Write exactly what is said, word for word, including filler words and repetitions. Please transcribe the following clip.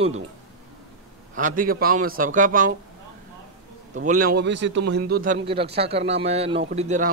दूं? हाथी के पाँव में सबका पाँव। तो बोल रहे हैं ओबीसी तुम हिंदू धर्म की रक्षा करना, मैं नौकरी दे रहा हूँ।